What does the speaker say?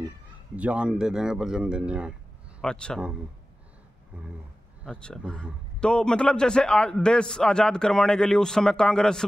जान दे देंगे पर जन देनी है। अच्छा। हाँ। अच्छा, तो मतलब जैसे देश आज़ाद करवाने के लिए उस समय कांग्रेस।